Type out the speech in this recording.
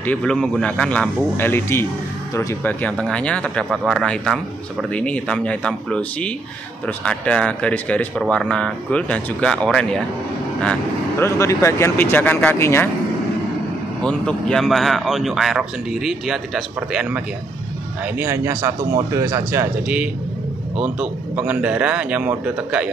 Jadi belum menggunakan lampu LED. Terus di bagian tengahnya terdapat warna hitam seperti ini, hitamnya hitam glossy. Terus ada garis-garis berwarna gold dan juga oranye ya. Nah, terus untuk di bagian pijakan kakinya, untuk Yamaha All New Aerox sendiri dia tidak seperti NMAX ya. Nah, ini hanya satu mode saja. Jadi untuk pengendara hanya mode tegak ya.